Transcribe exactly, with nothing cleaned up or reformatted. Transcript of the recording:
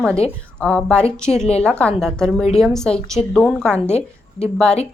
मध्ये बारीक चिरलेला कांदा, तर मीडियम साईजचे दोन कांदे बारीक.